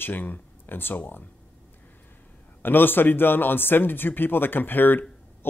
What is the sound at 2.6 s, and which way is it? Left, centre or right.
Speech, left.